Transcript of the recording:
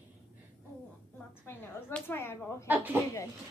Oh, that's my nose. That's my eyeball. Okay, you're good.